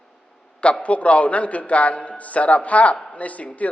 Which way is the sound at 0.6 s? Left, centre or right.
Left.